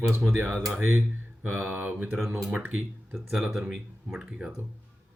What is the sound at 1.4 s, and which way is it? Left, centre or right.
Mantra, right.